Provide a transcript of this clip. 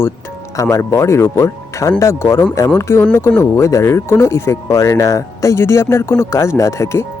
আমার বডির উপর ঠান্ডা, গরম, এমনকি অন্য কোনো ওয়েদারের কোনো ইফেক্ট পড়ে না। তাই যদি আপনার কোনো কাজ না থাকে,